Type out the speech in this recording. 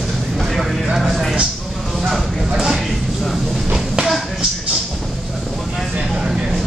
Левый, левый.